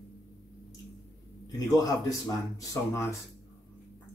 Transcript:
Then you gotta have this, man. So nice.